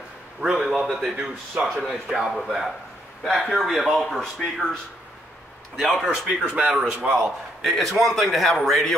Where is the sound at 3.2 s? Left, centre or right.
Centre.